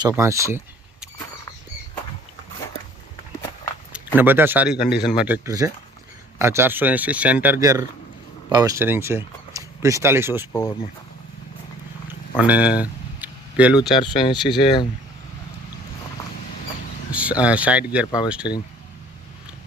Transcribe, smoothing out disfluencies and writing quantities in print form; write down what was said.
405 છે અને બધા સારી કન્ડિશનમાં ટ્રેક્ટર છે. આ 480 સેન્ટર ગેર પાવર સ્ટેરિંગ છે, 45 હોર્સ પાવરમાં. અને પેલું 480 છે, side gear power steering.